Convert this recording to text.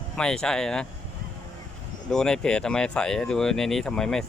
ไม่ใช่นะ ดูในเพจทำไมใส ดูในนี้ทำไมไม่ใส